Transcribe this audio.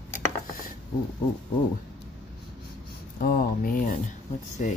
Ooh, ooh, ooh. Oh, man. Let's see.